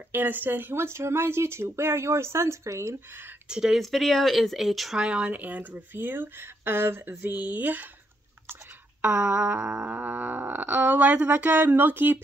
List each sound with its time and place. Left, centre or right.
0.1 s speech: right
3.4 s a sound: centre
3.8 s speech: centre
5.0 s speech: centre
9.0 s a sound: centre
9.9 s speech: right